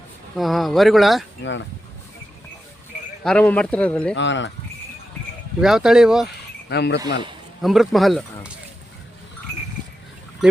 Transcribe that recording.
ಹಾಂ ಹಾಂ, ವರಿಗಳ. ಅಣ್ಣ. ಆರಾಮ ಮಾಡ್ತೀರ ಅದರಲ್ಲಿ? ಹಾಂ ಅಣ್ಣ. ಇವು ಯಾವ ತಳಿ ಇವು? ಅಮೃತ್ ಮಹಲ್. ಅಮೃತ್ ಮಹಲ್.